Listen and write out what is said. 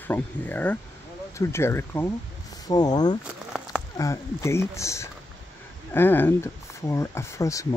From here to Jericho for dates and for afrasmor.